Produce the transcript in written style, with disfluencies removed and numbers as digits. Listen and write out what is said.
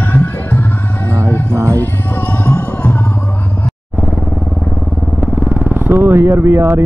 Nice, nice. So here we are.